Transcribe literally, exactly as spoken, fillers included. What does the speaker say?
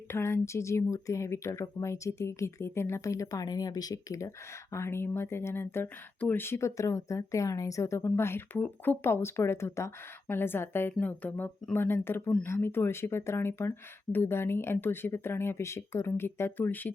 विठ्ठलांची जी मूर्ती आहे विठ्ठल रखुमाईची ती घेतली. त्यांना पहिलं पाण्याने अभिषेक केलं आणि मग त्याच्यानंतर तुळशीपत्र होतं ते आणायचं होतं, पण बाहेर फू खूप पाऊस पडत होता, मला जाता येत नव्हतं. मग मग नंतर पुन्हा मी तुळशीपत्राने पण दुधाने आणि तुळशीपत्राने अभिषेक करून घेतला. तुळशी.